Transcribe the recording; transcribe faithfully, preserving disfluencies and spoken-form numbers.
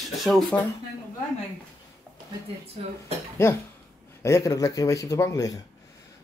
Sofa. Ik ben helemaal blij mee. Met dit zo. Ja. Ja, jij kan ook lekker een beetje op de bank liggen.